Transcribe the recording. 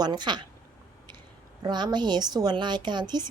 รค่ะ พระมเหศวรรายการที่